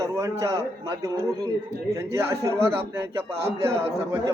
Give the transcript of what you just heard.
सर्वांच्या माध्यमामधून त्यांचे आशीर्वाद आपल्या सर्वांच्या.